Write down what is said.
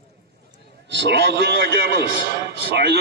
Sirojiddin akamiz.